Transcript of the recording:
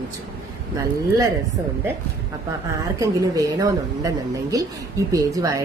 നല്ല രസമുണ്ട്. അപ്പൊ ആർക്കെങ്കിലും വേണമെന്നുണ്ടെന്നുണ്ടെങ്കിൽ ഈ പേജ്.